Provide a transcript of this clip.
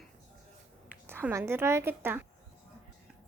다 만들어야겠다.